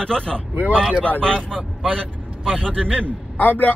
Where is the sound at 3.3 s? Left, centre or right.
Left.